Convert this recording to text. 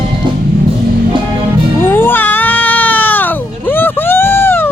Wow! Woohoo!